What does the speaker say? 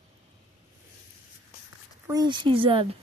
Please, she said.